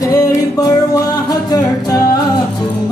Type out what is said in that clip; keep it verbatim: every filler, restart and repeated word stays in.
तेरी परवाह करता हूँ।